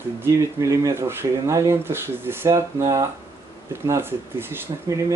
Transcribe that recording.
9 мм ширина ленты, 60 на 15 тысячных мм.